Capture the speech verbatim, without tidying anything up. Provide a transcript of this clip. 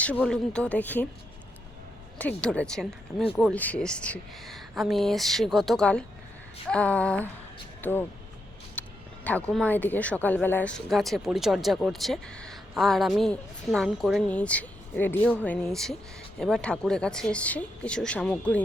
বলুন তো দেখি। ঠিক ধরেছেন, আমি গলসি এসছি। আমি এসছি গতকাল। তো ঠাকুমা এদিকে সকালবেলায় গাছে পরিচর্যা করছে, আর আমি স্নান করে নিয়েছি, রেডিও হয়ে নিয়েছি। এবার ঠাকুরের কাছে এসেছি কিছু সামগ্রী।